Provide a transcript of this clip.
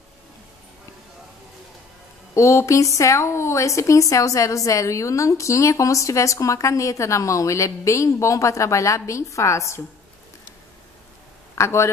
O pincel, esse pincel 00 e o nanquim é como se estivesse com uma caneta na mão. Ele é bem bom para trabalhar, bem fácil. Agora